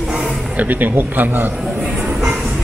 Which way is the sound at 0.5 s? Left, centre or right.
Right.